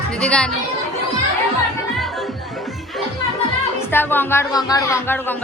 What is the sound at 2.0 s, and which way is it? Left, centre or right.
Music, centre.